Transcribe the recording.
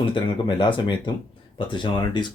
തുണിത്തരങ്ങൾക്കും എല്ലാ സമയത്തും 10% ഡിസ്കൗണ്ട്.